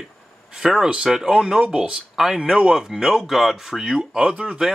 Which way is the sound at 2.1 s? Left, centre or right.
Centre.